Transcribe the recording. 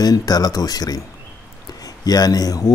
2023، يعني هو.